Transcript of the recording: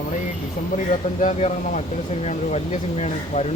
നമ്മുടെ ഈ ഡിസംബർ 25-ാം തീയതി ഇറങ്ങുന്ന മറ്റൊരു സിനിമയാണ്, ഒരു വലിയ സിനിമയാണ് വരുൺ.